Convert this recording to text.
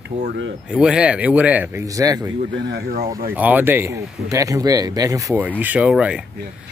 Tore it up. It would have. It would have. Exactly. You would have been out here all day. All day. Push, push, Back and back, back and forth. You sure right. Yeah.